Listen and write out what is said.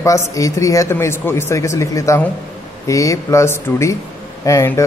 पास A3 है तो मैं इसको इस तरीके से लिख लेता हूँ, a plus 2d and.